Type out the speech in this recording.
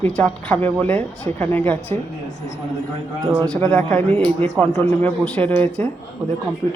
চাট খাবে বলে সেখানে গেছে, তো সেটা দেখায়নি। এই যে কন্ট্রোল রুমে বসে রয়েছে, ওদের কম্পিউটার।